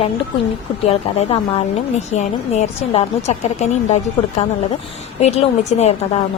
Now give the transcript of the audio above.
രണ്ട് കുഞ്ഞു കുട്ടികൾക്ക്, അതായത് അമാലിനും നെഹിയാനും നേർച്ച ഉണ്ടായിരുന്നു ചക്കരക്കനി ഉണ്ടാക്കി കൊടുക്കാന്നുള്ളത്. വീട്ടിൽ ഉമ്മിച്ച് നേർന്നതായിരുന്നു.